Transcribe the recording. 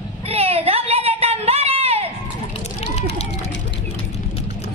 ¡Redoble de tambores!